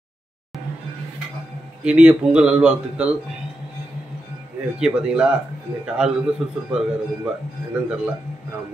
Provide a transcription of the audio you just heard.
இனிய பொங்கல் நல்வாழ்த்துக்கள். விக்கிய பார்த்தீங்களா, இன்னைக்கு காலிலேருந்து சுறுசுறுப்பாக இருக்காரு ரொம்ப, என்னன்னு தெரில. ஆமாம்.